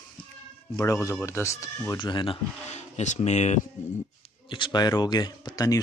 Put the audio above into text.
बड़ा ज़बरदस्त वो जो है ना इसमें एक्सपायर हो गए, पता नहीं।